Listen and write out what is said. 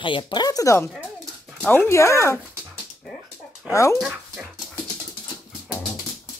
Ga je praten dan? Oh ja. Oh.